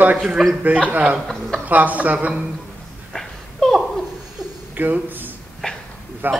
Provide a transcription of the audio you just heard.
I can read class 7 goats.